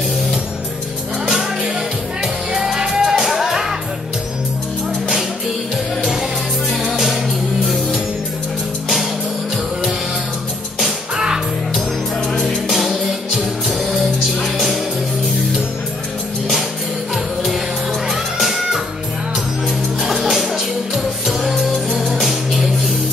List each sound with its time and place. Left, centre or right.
1.2 s music: centre
6.9 s music: centre
12.6 s music: centre
17.1 s music: centre
20.0 s music: centre